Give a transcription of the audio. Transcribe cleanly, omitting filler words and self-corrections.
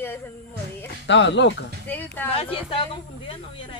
Ese mismo día. ¿Estabas loca? Sí, estaba Si estaba confundida no hubiera.